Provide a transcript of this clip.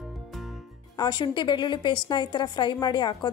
ಶುಂಠಿ ಬೆಳ್ಳುಳ್ಳಿ ಪೇಸ್ಟ್ನ ಈ ಥರ ಫ್ರೈ ಮಾಡಿ ಹಾಕೋದು.